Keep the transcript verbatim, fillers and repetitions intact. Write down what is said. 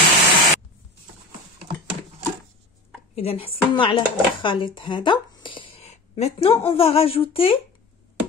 إذا حصلنا على هذا الخليط هذا. Maintenant on va rajouter.